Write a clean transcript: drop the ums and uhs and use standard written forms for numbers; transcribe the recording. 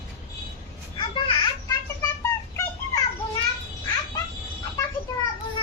আবার আর কাঁচা পাতা খাইতে পারবো না, আটা আটা খেতে পারবো না।